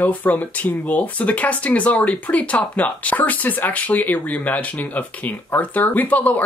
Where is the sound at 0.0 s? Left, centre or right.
Left.